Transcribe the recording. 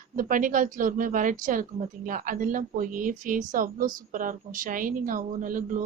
இந்த பனிக்காலத்தில் ஒரு மாதிரி வறட்சியாக இருக்கும் பார்த்தீங்களா, அதெல்லாம் போய் ஃபேஸ் அவ்வளோ சூப்பராக இருக்கும், ஷைனிங்காகவும் நல்லா க்ளோ.